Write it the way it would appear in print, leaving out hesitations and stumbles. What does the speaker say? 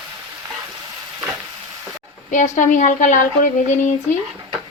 পেঁয়াজটা আমি হালকা লাল করে ভেজে নিয়েছি।